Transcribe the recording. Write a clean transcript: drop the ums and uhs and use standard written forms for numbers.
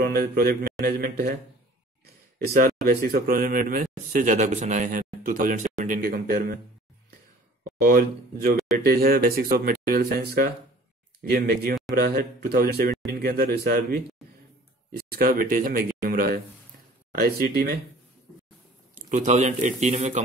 Project management है, इस साल basics of project management से ज़्यादा क्वेश्चन आए हैं 2017 के कंपेयर में। और जो वेटेज है basics of material science का, ये मैक्सिमम रहा है 2017 के अंदर, इस साल भी इसका वेटेज है मैक्सिमम रहा है। आईसीटी में 2018 में कम।